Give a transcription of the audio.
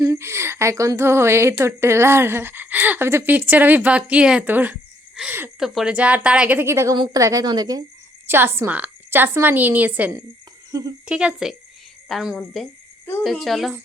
এখন তো এই তো ট্রেলার, আমি তো পিকচার আমি বাকি হ্যাঁ তোর তো পড়ে যা। আর তার আগে থেকেই দেখো মুখটা দেখাই তোমাদেরকে, চশমা চশমা নিয়ে নিয়েছেন, ঠিক আছে, তার মধ্যে। তো চলো।